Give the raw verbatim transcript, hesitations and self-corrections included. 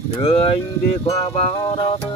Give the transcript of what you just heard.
Đưa anh đi qua bao đau thương.